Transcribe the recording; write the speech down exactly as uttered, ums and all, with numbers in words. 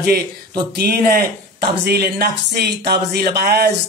तो तीन है, तफजील नफ्सी, तफजील महज।